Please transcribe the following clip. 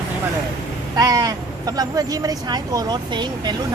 นี้มาเลย แต่สำหรับเพื่อนที่ไม่ได้ใช้ตัว RoadSync เป็นรุ่น